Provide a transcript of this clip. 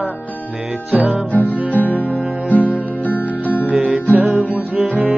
ले चल मुझे, ले चल मुझे।